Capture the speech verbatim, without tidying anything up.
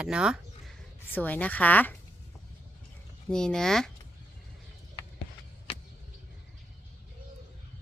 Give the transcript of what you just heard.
เนาะ สวยนะคะ นี่นะ